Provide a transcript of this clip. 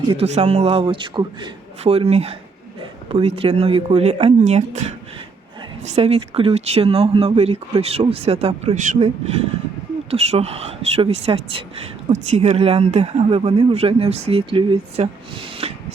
І ту саму лавочку в формі повітряної кулі. А ні, все відключено. Новий рік пройшов, свята пройшли. Ну то що висять оці гірлянди, але вони вже не освітлюються.